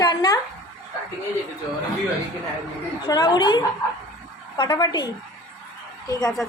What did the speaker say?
রান্না সোনাবুড়ি ফাটাফাটি। ঠিক আছে।